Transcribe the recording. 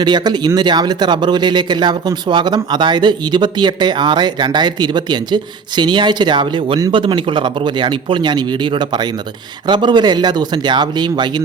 ഇടിയാക്കൽ. ഇന്ന് രാവിലത്തെ റബ്ബർ വിലയിലേക്ക് എല്ലാവർക്കും സ്വാഗതം. അതായത് 28/6/2025 ശനിയാഴ്ച രാവിലെ 9 മണിക്കുള്ള റബ്ബർ വിലയാണ് ഇപ്പോൾ ഞാൻ ഈ വീഡിയോയിലൂടെ പറയുന്നത്. റബ്ബർ വില എല്ലാ ദിവസവും രാവിലെയും വൈകുന്നേരവും.